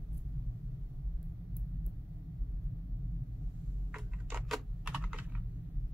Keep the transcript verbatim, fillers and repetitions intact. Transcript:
(no speech)